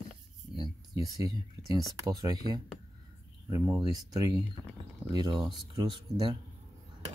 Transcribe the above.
And you see everything is exposed right here. Remove these three little screws right there.